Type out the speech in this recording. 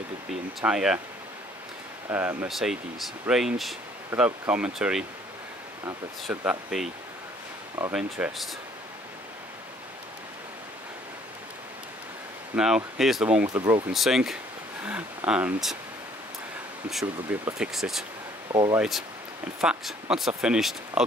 Did the entire Mercedes range without commentary, but should that be of interest. Now here's the one with the broken sink, and I'm sure they'll be able to fix it all right. In fact, once I've finished, I'll